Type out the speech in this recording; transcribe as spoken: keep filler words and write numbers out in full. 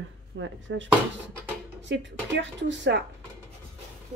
Ouais, ça je pense. C'est cuire tout ça.